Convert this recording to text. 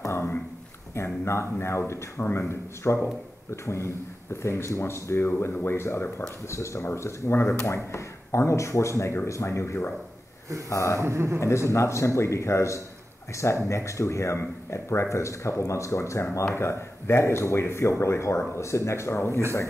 and not now determined struggle between the things he wants to do and the ways that other parts of the system are resisting. One other point, Arnold Schwarzenegger is my new hero. And this is not simply because I sat next to him at breakfast a couple of months ago in Santa Monica. That is a way to feel really horrible, to sit next to Arnold and you think,